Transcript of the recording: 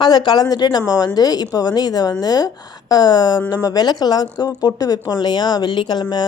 அதை கலந்துட்டு நம்ம வந்து இப்போ வந்து இதை வந்து நம்ம விளக்கெல்லாம் பொட்டு வைப்போம் இல்லையா, வெள்ளிக்கிழமை.